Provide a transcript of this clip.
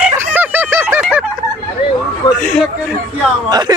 अरे।